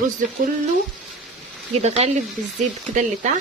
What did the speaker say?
الرز كله يتغلب بالزيت كده اللي تحت.